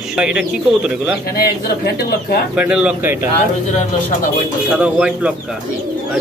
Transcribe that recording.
এটা কি কবুতর এগুলা? এখানে এক জোড়া ফ্যান্টেল লক্ষা। ফ্যান্টেল লক্ষা এটা। আর ওই জোড়া হলো সাদা হোয়াইট। সাদা হোয়াইট লক্ষা।